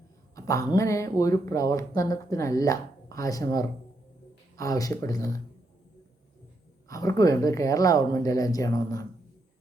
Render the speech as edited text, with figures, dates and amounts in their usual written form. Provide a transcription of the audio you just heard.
അപ്പം അങ്ങനെ ഒരു പ്രവർത്തനത്തിനല്ല ആശമാർ ആവശ്യപ്പെടുന്നത്. അവർക്ക് വേണ്ടത് കേരള ഗവൺമെൻറ് എല്ലാം ചെയ്യണമെന്നാണ്.